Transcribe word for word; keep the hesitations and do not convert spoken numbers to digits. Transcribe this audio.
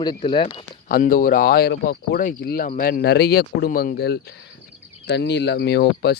நிமிடத்தில் அந்த ஒரு ஆயரூபா கூட இல்லாமல் நிறைய குடும்பங்கள் தண்ணி இல்லாமையோ பசி.